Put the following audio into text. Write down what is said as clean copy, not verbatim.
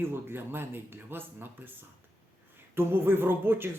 Для мене і для вас написати. Тому ви в робочих.